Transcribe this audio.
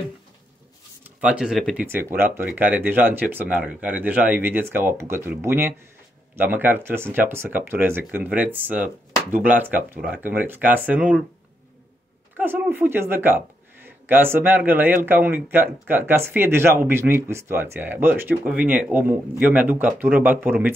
Faceți repetiție cu raptorii care deja încep să meargă, care deja îi vedeți că au apucături bune, dar măcar trebuie să înceapă să captureze. Când vreți să dublați captura, când vreți, ca să nu-l futeți de cap, ca să meargă la el ca să fie deja obișnuit cu situația aia. Bă, știu că vine omul, eu mi-aduc captură, bag porumbiță.